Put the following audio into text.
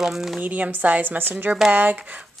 Medium-sized messenger bag.